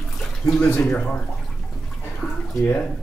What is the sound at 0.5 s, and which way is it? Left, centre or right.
Speech, centre.